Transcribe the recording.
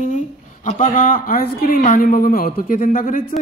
아빠가 아이스크림 많이 먹으면 어떻게 된다 그랬죠?